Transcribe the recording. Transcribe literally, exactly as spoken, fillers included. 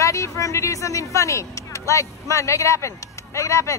Ready for him to do something funny. Like, come on, make it happen. Make it happen.